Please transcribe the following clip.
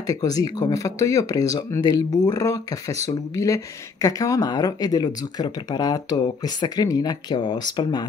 Così come ho fatto io, ho preso del burro, caffè solubile, cacao amaro e dello zucchero preparato questa cremina che ho spalmato.